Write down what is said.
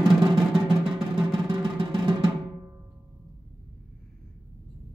(no speech)